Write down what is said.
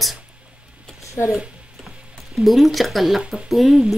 Shut it. Boom chakalaka boom.